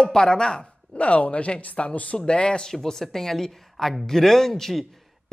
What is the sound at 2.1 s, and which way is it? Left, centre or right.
Speech, left.